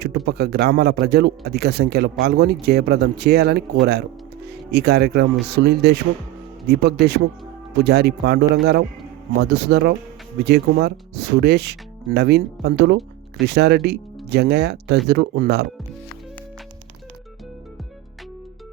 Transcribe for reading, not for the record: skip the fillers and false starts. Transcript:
చుట్టుపక్కల గ్రామాల ప్రజలు అధిక సంఖ్యలో పాల్గొని జయప్రదం చేయాలని కోరారు. ఈ కార్యక్రమంలో సునీల్ దేశ్ముఖ్, దీపక్ దేశ్ముఖ్, పుజారి పాండురంగారావు, మధుసూదన్ రావు, విజయ్ కుమార్, సురేష్, నవీన్ పంతులు, కృష్ణారెడ్డి, జంగయ్య తదితరులు ఉన్నారు.